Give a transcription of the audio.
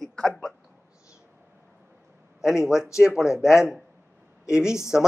ખદબદતો. એની વચ્ચે પણ એ બેન એવી.